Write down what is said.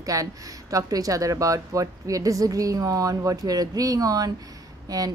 Can talk to each other about what we are disagreeing on, what we are agreeing on, and